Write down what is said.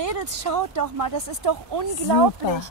Mädels, schaut doch mal, das ist doch unglaublich. Super.